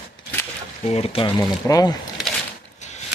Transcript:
Повертаємо направо.